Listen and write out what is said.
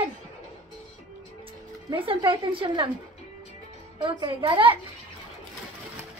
Mason, pay attention lang. Okay, got it?